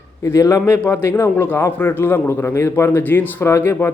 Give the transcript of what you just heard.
இது எல்லாமே பார்த்தீங்கன்னா உங்களுக்கு ஆஃப் ரேட்டில் தான் கொடுக்குறாங்க. இது பாருங்கள், ஜீன்ஸ் ஃப்ராக்கே.